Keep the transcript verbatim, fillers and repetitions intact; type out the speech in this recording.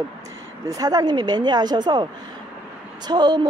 사장님이 매니아하셔서 처음.